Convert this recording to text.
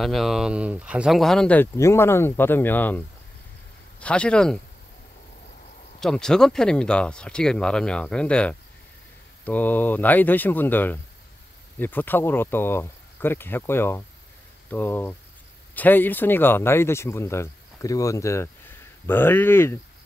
하면 한상구 하는데 6만원 받으면 사실은 좀 적은 편입니다, 솔직히 말하면. 그런데 또 나이 드신 분들 이 부탁으로 또 그렇게 했고요. 또 최1순위가 나이 드신 분들, 그리고 이제 멀리